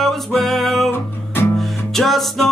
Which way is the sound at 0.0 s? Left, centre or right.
Centre.